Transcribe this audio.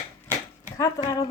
Kat aralığı.